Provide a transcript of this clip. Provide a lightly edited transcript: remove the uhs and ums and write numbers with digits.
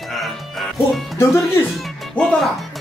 অ' দেউতাৰ কি হৈছে? অ' তাৰা।